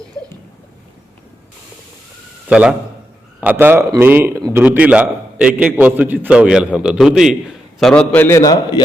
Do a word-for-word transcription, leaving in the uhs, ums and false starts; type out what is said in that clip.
चला, आता मी धृतीला एक एक वस्तूची चव घ्यायला सांगतो. धृती, सर्वात पहिले ना.